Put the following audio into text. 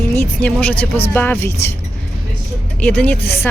Nic nie może cię pozbawić. Jedynie ty sam.